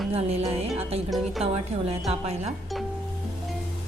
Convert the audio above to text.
झालेला आहे. आता इकडं मी तवा ठेवला आहे तापायला.